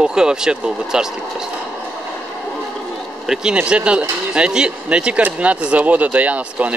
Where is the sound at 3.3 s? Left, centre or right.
Centre.